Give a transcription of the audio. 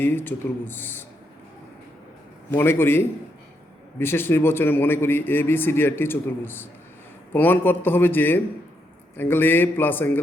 চতুর্ভুজ। মনে করি, বিশেষ নির্বাচনে মনে করি ABCD একটি চতুর্ভুজ। প্রমাণ করতে হবে যে angle A plus angle